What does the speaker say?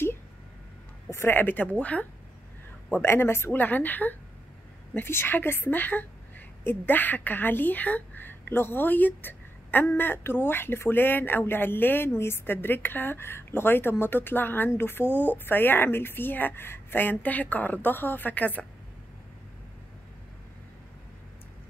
وفي رقبة أبوها وابقى أنا مسؤولة عنها. مفيش حاجة اسمها اتضحك عليها لغاية اما تروح لفلان أو لعلان ويستدركها لغاية اما تطلع عنده فوق فيعمل فيها فينتهك عرضها فكذا.